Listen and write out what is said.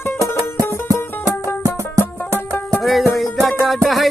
ওরে ওই দেখা যায়।